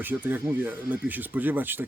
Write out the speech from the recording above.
Tak jak mówię, lepiej się spodziewać.